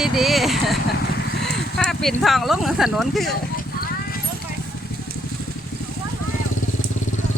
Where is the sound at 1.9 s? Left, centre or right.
Centre.